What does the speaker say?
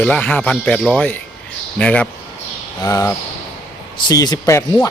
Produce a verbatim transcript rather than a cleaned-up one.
ละ ห้าพันแปดร้อย นะครับ อ่า สี่สิบแปด งวด